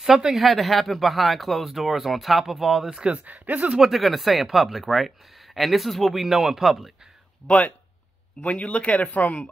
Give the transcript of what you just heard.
Something had to happen behind closed doors on top of all this, because this is what they're going to say in public, right? And this is what we know in public. But when you look at it from